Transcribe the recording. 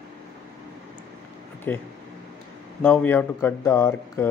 Okay, now we have to cut the arc.